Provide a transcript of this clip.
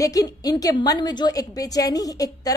लेकिन इनके मन में जो एक बेचैनी, एक तरह।